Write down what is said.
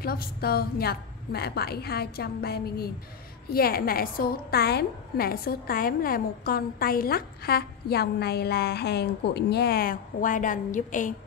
Lobster Nhật, mã 7 230.000. Dạ mã số 8, mã số 8 là một con tay lắc ha. Dòng này là hàng của nhà Warden giúp em.